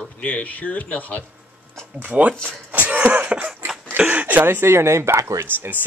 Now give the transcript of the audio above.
What? Try to say your name backwards and see.